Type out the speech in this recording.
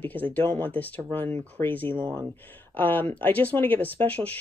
Because I don't want this to run crazy long. I just want to give a special